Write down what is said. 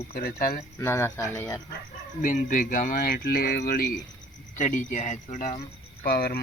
કરે, ચાલે? ના ના, ચાલે યાર. બેન ભેગામાં એટલે વળી ચડી ગયા હે થોડા પાવર.